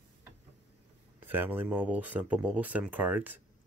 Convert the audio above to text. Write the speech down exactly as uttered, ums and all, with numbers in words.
Family Mobile, Simple Mobile SIM cards.